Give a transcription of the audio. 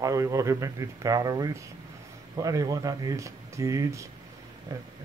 Highly recommend these batteries for anyone that needs deeds and.